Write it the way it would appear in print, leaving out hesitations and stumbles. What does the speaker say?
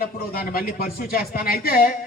దాన్ని మళ్ళీ పర్సూ చేస్తాను. అయితే.